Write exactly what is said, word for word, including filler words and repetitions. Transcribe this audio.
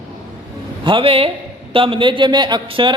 હવે તમને જે મેં અક્ષર.